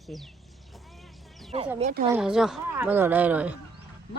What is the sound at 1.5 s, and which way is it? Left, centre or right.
Speech, right.